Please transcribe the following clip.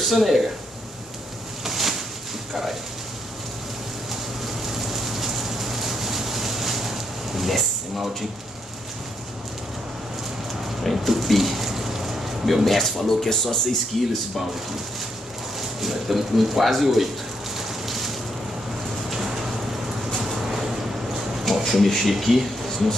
Nega. Caralho. Nossa, é malte, hein? Vai entupir. Meu mestre falou que é só 6 quilos esse balde aqui. E nós estamos com quase 8. Bom, deixa eu mexer aqui, senão